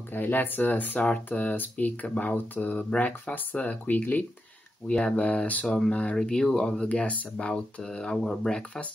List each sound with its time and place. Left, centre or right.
0.1 s speech: left; by 8.8 s centre